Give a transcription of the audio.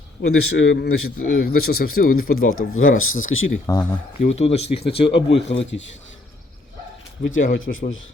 Вони ж, значит, начался обстрел, вони в подвал там, в гараж заскочили. И вот он, значит, их начал обоих колотить. Вытягивать пришлось.